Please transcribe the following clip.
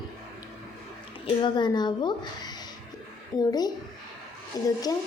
ಇವಾಗ ನಾವು ನೋಡಿ ಇದಕ್ಕೆ.